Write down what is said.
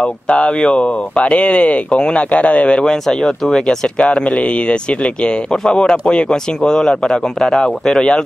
Octavio Paredes, con una cara de vergüenza yo tuve que acercármele y decirle que por favor apoye con $5 para comprar agua. Pero ya